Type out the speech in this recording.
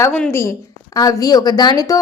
ఉంది. అవి ఒకదానితో.